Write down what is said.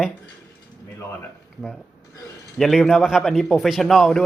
ไม่รอดอ่ะ อย่าลืมนะว่าครับ อันนี้ professional ด้วย